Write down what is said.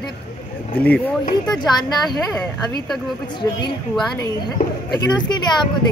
दिलीप? वो ही तो जानना है, अभी तक वो कुछ रिवील हुआ नहीं है, लेकिन उसके लिए आपको।